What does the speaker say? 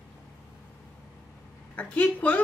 Aqui, quando